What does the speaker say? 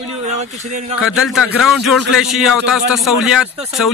که دلته ګراوند جوړ کړی شي او تاسو ته سهولیات.